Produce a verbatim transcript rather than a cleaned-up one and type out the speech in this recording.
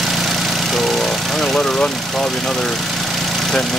So uh, I'm gonna let it run probably another ten minutes.